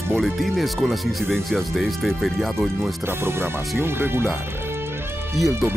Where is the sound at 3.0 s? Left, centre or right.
Right.